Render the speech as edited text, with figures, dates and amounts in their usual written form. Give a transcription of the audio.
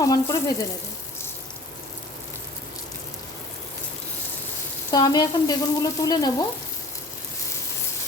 সমান করে ভেজে নেব। তো আমি এখন বেগুনগুলো তুলে নেব।